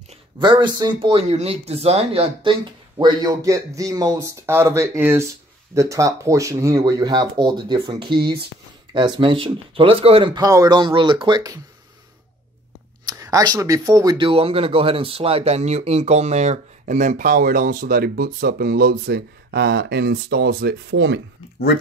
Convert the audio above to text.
Very simple and unique design. I think where you'll get the most out of it is the top portion here where you have all the different keys as mentioned. So let's go ahead and power it on really quick. Actually, before we do, I'm going to go ahead and slide that new ink on there and then power it on so that it boots up and loads it and installs it for me.